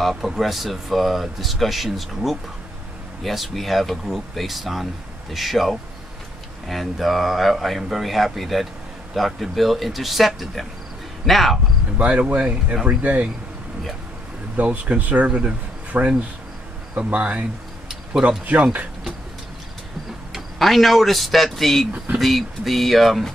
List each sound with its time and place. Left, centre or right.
0.0 s speech: centre
12.0 s speech: right
14.6 s speech: right
18.5 s speech: right
20.3 s speech: centre